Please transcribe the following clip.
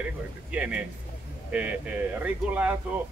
Viene regolato.